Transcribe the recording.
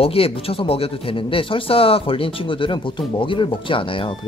먹이에 묻혀서 먹여도 되는데 설사 걸린 친구들은 보통 먹이를 먹지 않아요.